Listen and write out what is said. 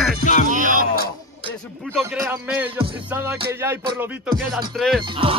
¡Cambio! Es un puto créanme, yo pensaba que ya y por lo visto quedan tres.